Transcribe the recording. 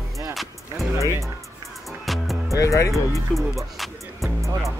Yeah. You ready? You guys ready? Yeah, you two move up. Hold on.